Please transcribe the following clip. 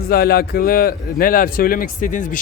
Alakalı neler söylemek istediğiniz bir